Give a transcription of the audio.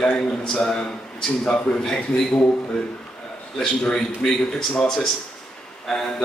Game, and we teamed up with Henk Nieborg, the legendary Amiga pixel artist, and